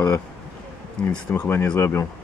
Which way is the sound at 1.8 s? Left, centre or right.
Left.